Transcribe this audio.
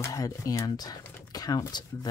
Go ahead and count the